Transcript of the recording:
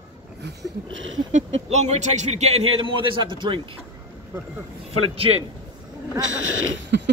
Longer it takes for you to get in here, the more there's have to drink. Full of gin.